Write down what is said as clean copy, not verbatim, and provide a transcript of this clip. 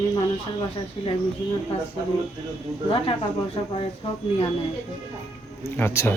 আমি মানুষের বাসায় সেলাই মেশিনের কাজ করি, যা টাকা পয়সা পায় সব নিয়ে আনে। আচ্ছা।